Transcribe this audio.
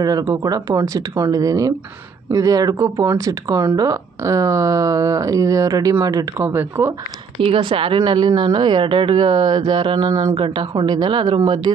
ನೀಡಲ್ಗೂ ಕೂಡ ಪೋಣ್ಸ್ ಇಟ್ಕೊಂಡಿದ್ದೀನಿ. ಇದು ಎರಡಕ್ಕೂ ಪೋಣ್ಸ್ ಇಟ್ಕೊಂಡು ಇದು ರೆಡಿ ಮಾಡಿ ಇಟ್ಕೋಬೇಕು. ಈಗ ಸ್ಯಾರಿನಲ್ಲಿ ನಾನು ಎರಡೆರಡು ದಾರನ ನಾನು ಗಂಟು ಹಾಕ್ಕೊಂಡಿದ್ದೆನಲ್ಲ, ಅದ್ರ ಮಧ್ಯದ.